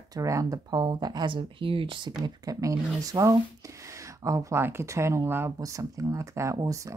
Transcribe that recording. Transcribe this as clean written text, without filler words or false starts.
Around the pole, that has a huge significant meaning as well, of like eternal love or something like that, or